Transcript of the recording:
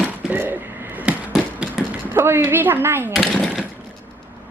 ทำไมวีวีทำหน้าอย่างไง